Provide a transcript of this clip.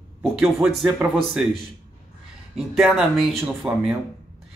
Porque eu vou dizer para vocês, internamente no Flamengo,